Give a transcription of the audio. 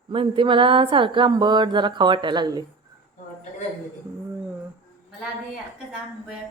म्हणते मला सारखं आंबट जरा खाऊ वाटायला लागले. मला आधी कसं आंब्या.